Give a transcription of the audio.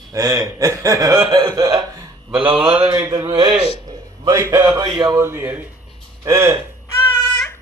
بلاؤنا تے ویکھ تینوں، اے بھیا، بھیا بولی ہے۔